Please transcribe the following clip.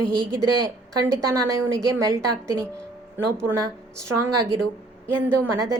ಹೀಗಿದ್ರೆ ಖಂಡಿತ ನಾನು ಇವನಿಗೆ ಮೆಲ್ಟ್ ಆಗ್ತೀನಿ. ನೋ ಪೂರ್ಣ, ಸ್ಟ್ರಾಂಗ್ ಆಗಿರು ಎಂದು ಮನದಲ್ಲಿ.